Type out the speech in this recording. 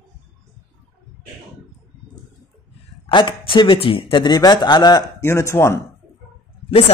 Activity، تدريبات على Unit 1. Listen.